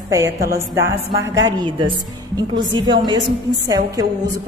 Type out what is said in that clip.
Pétalas das margaridas. Inclusive é o mesmo pincel que eu uso.